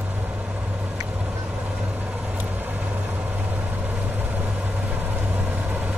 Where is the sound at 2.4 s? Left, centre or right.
Right.